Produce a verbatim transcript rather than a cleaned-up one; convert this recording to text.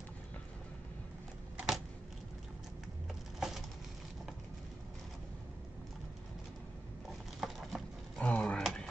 Alrighty.